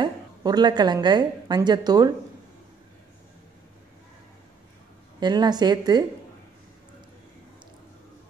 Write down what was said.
உருளைக்கிழங்கு, மஞ்சத்தூள் எல்லாம் சேர்த்து.